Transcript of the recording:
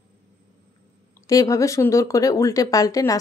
তো এইভাবে সুন্দর করে উল্টে পাল্টে।